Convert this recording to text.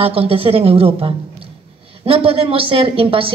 A acontecer en Europa. Non podemos ser impasivos.